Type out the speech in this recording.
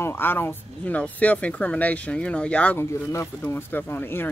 I don't, you know, self-incrimination. You know, y'all gonna get enough of doing stuff on the internet.